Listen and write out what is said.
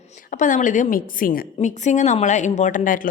അപ്പോൾ നമ്മളിത് മിക്സിങ് നമ്മളെ ഇമ്പോർട്ടന്റ് ആയിട്ടുള്ള.